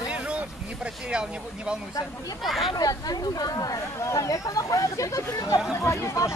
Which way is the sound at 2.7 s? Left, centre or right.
Left.